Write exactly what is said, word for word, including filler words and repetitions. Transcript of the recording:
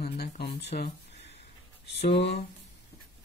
भन्दा कम छ। सो।